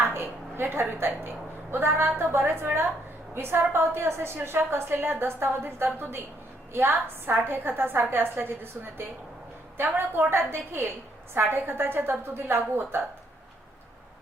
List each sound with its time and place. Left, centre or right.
0.0 s a sound: right
1.7 s a woman's voice: right
10.2 s a woman's voice: right